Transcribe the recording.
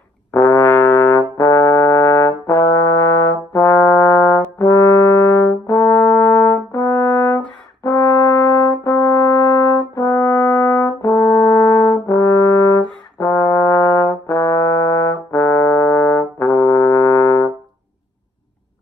(no speech)